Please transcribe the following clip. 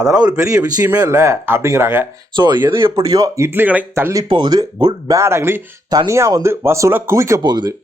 அதெல்லாம் ஒரு பெரிய விஷயமே இல்லை அப்படிங்கிறாங்க. ஸோ எது எப்படியோ இட்லி கடை தள்ளி போகுது. Good bad ugly தனியாக வந்து வசூலை குவிக்க போகுது.